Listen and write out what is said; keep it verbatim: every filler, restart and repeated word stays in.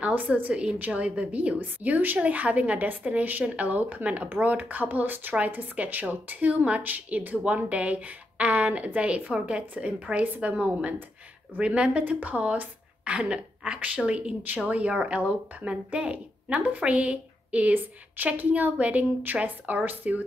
Also to enjoy the views. Usually having a destination elopement abroad, couples try to schedule too much into one day and they forget to embrace the moment. Remember to pause and actually enjoy your elopement day. Number three is checking your wedding dress or suit.